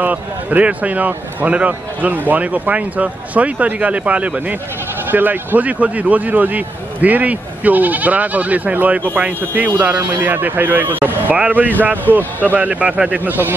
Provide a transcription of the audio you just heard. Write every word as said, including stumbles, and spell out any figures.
Rate छैन भनेर जुन भनेको पाइन्छ, सही तरिकाले पाल्यो भने त्यसलाई खोजी खोजी रोजी रोजी धेरै त्यो ग्राहकहरूले चाहिँ लगेको पाइन्छ। त्यही उदाहरण मैले यहाँ देखाइरहेको छु। बारबरी जातको तपाईँहरूले बाख्रा देख्न सक्नु।